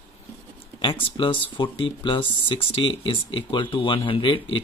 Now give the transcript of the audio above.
X plus 40 plus 60 is equal to 180.